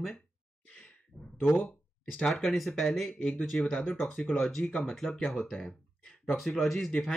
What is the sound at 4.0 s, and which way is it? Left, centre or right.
Speech, centre.